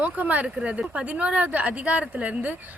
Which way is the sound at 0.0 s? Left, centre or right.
Right.